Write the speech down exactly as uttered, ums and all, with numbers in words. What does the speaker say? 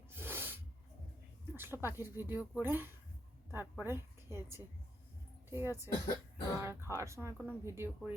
আসলো, পাখির ভিডিও করে তারপরে খেয়েছি, ঠিক আছে। আর খাওয়ার সময় কোনো ভিডিও করি।